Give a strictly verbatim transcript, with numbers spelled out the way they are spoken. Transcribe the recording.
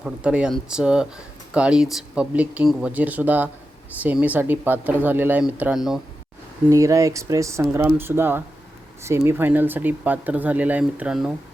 फडतर यांचं काळीज public king वजीरसुद्धा सेमीसाठी पात्र झालेला आहे मित्रांनो. नीरा एक्सप्रेस संग्रामसुद्धा सेमीफायनलसाठी पात्र झालेला आहे मित्रांनो.